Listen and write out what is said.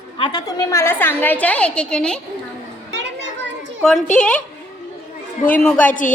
आता तुम्ही मला सांगायचं आहे एकेकीने. कोणती आहे? भुईमुगाची.